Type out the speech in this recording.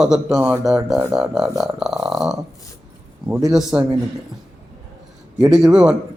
பதட்டம். அடா டா டா டா டா டா, முடியல சாமி எனக்கு. எடுக்கிறவே.